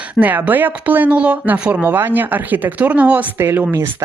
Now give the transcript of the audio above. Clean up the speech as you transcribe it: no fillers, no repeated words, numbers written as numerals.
Неабияк вплинуло на формування архітектурного стилю міста.